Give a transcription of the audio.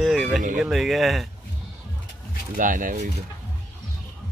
Be ki loi ge. Jai nai ui do.